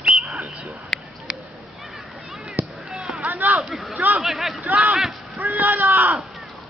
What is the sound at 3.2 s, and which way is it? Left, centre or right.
Speech, right.